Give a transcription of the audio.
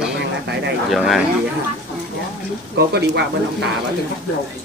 Ăn ở tại đây. Dọn ăn. Cô có đi qua bên ông Tà ở trên?